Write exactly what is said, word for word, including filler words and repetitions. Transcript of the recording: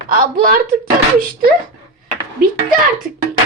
Aa, bu artık yapıştı. Bitti artık.